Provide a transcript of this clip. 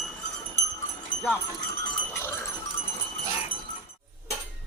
Jump.